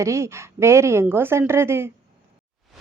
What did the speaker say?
வேறு எங்கோ சென்றது.